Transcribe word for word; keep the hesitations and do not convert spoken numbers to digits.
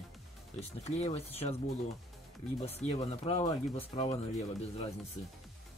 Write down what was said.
То есть наклеивать сейчас буду либо слева направо, либо справа налево, без разницы.